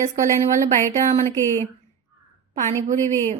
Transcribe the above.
చేసుకోలేని వాళ్ళు బయట మనకి పానీపూరివి.